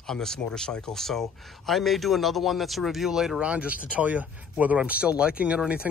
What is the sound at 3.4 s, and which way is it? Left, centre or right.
Speech, right.